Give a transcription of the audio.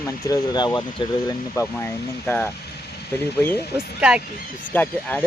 మంచి రోజులు రాబోతున్నాయి, చెడు రోజులన్నీ పాపం అవన్నీ ఇంకా తొలగిపోయి ఉస్కాకి. ఉస్కాకి.